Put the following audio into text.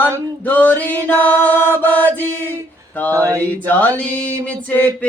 ধরি না বাজি, তাই জালিম চেপে।